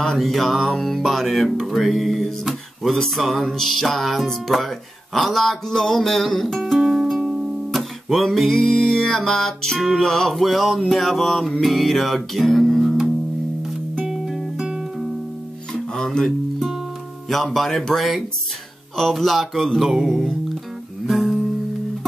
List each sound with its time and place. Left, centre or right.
0.2 s music: centre
7.7 s music: centre
9.8 s music: centre
10.0 s music: centre
15.7 s music: centre
17.3 s music: centre